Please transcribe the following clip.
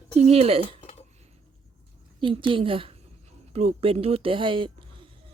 ที่นี่แหละ จริงๆค่ะ ปลูกเป็นอยู่แต่ให้